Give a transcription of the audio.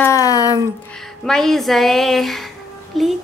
Maísa,